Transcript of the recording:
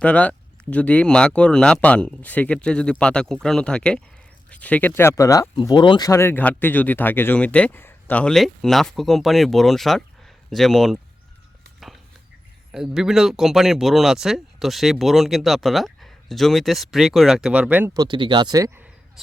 আপনারা যদি মাকড় না পান, সেক্ষেত্রে যদি পাতা কুঁকড়ানো থাকে, সেক্ষেত্রে আপনারা বোরন সারের ঘাটতি যদি থাকে জমিতে, তাহলে নাফকো কোম্পানির বোরন সার, যেমন বিভিন্ন কোম্পানির বোরন আছে, তো সেই বোরন কিন্তু আপনারা জমিতে স্প্রে করে রাখতে পারবেন প্রতিটি গাছে।